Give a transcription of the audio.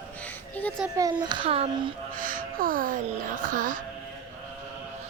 นี่ก็จะเป็นคำอ่านนะคะ